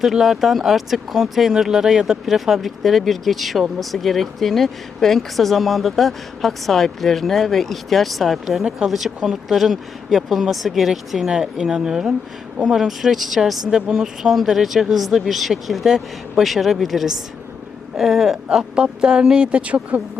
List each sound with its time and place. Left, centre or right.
0.0 s speech: centre
18.4 s speech: centre